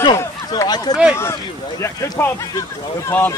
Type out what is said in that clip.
Go. So I cut deep with you, right? Yeah, good pump. Good pump.